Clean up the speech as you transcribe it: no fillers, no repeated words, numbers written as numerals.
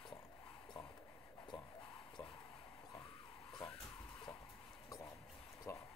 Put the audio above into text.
Clomp, clomp, clomp, clomp, clomp, clomp, clomp, clomp, clomp.